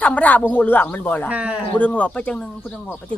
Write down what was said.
ธรรมดาบ่ฮู้เรื่องมันบ่ล่ะ ค่ะ ผู้หนึงเว้าไปจังหนึงผู้หนึงเว้าไปจัง